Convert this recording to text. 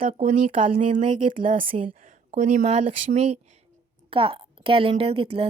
तर कोणी कालनिर्णय घेतलं असेल, कोणी महालक्ष्मी कॅलेंडर घेतलं.